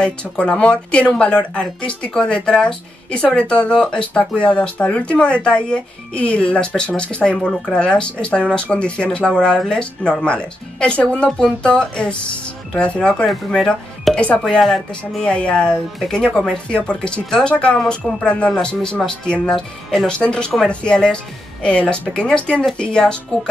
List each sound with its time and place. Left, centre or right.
0.0 s speech: left
14.1 s speech: left
14.6 s speech: centre
15.2 s speech: left